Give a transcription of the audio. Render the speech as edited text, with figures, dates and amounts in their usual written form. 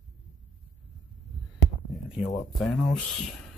And heal up Thanos.